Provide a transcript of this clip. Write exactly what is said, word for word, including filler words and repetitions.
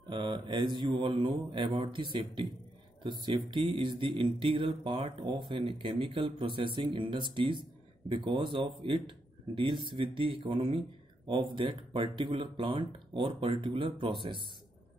Uh, as you all know about the safety. So safety is the integral part of an chemical processing industries because of it deals with the economy of that particular plant or particular process.